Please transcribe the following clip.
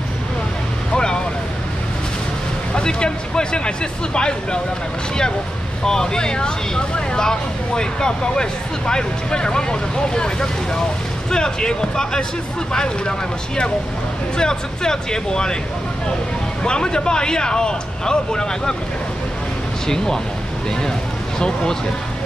好啦好啦，啊，这减一尾先来说450啦，有人来无？450。哦，2、4、6、8、9、9尾450，一尾共款50块，无卖遮贵啦吼。最后一个500，哎，是450人来无？450。最后一个无啊咧，无人欲食肉鱼啊吼，啊好，无人爱我。秦王哦，等一下，收锅钱。